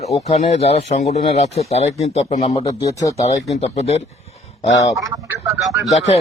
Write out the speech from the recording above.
ওখানে যারা সংগঠনের আছে তারাই কিন্তু আপনার নাম্বারটা দিয়েছে, তারাই কিন্তু আপনাদের দেখেন।